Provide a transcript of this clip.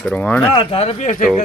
करवाण। तो।